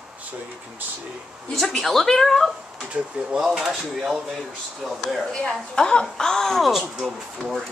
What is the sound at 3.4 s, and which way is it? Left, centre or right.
A woman's voice, centre.